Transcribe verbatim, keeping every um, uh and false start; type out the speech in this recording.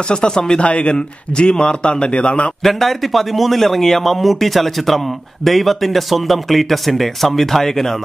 പ്രശസ്ത സംവിധായകൻ ജി മാർത്താണ്ഡന്റേതാണ്. രണ്ടായിരത്തി പതിമൂന്നിൽ ഇറങ്ങിയ മമ്മൂട്ടി ചലച്ചിത്രം ദൈവത്തിന്റെ സ്വന്തം ക്ലീറ്റസിന്റെ സംവിധായകനാണ്.